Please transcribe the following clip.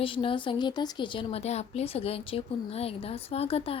कृष्ण संगीताच किचनमध्ये आपले सगळ्यांचे पुन्हा एकदा स्वागत आहे.